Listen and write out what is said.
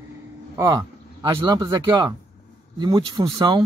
Ó, as lâmpadas aqui, ó, de multifunção.